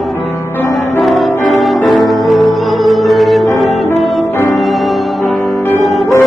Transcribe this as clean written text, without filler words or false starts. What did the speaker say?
I love the Holy Lamb of God.